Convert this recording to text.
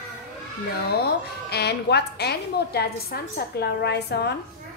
No. And what animal does the Santa Claus ride on?